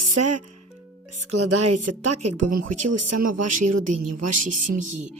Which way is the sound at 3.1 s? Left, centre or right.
Right.